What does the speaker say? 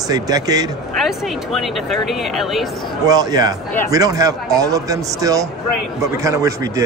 Say decade? I would say 20 to 30 at least. Well, yeah. We don't have all of them still, right? But we kind of wish we did.